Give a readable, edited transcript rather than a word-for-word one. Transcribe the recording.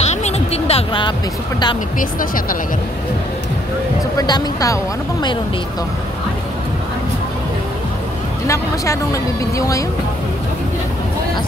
Dami nagtinda, grabe. Super dami. Piyesta siya talaga. Super daming tao. Ano bang mayroon dito? Hindi na ako masyadong nagbibideo ngayon.